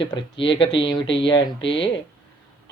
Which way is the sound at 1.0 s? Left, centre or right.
Left.